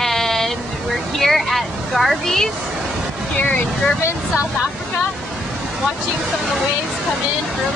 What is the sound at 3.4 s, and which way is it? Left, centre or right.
Speech, left.